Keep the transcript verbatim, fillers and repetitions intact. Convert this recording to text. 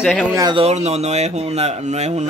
Ese es un adorno, no es una, no es una.